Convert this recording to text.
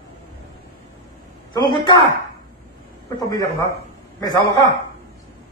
Sumagot ka! May pamilya ka ba? May asawa ka?